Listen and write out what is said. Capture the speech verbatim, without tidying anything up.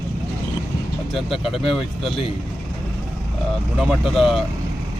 ಅತ್ಯಂತ ಕಡಿಮೆ ವೆಚ್ಚದಲ್ಲಿ ಆ, ಗುಣಮಟ್ಟದ.